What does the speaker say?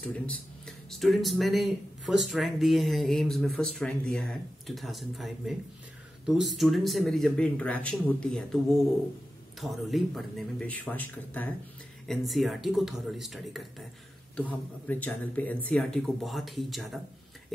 Students मैंने first rank दिए हैं, एम्स में फर्स्ट रैंक दिया है 2005 में। तो उस स्टूडेंट से मेरी जब भी इंटरेक्शन होती है तो वो थॉरोली पढ़ने में विश्वास करता है, एनसीईआरटी को थॉरोली स्टडी करता है। तो हम अपने चैनल पे एनसीईआरटी को बहुत ही ज़्यादा।